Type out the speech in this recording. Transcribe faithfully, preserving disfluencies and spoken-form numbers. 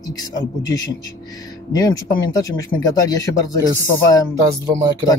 X albo dziesięć. Nie wiem, czy pamiętacie, myśmy gadali, ja się bardzo ekscytowałem. Ta z dwoma ekranami.